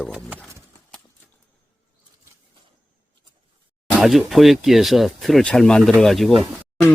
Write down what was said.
합니다. 아주 포획기에서 틀을 잘 만들어 가지고.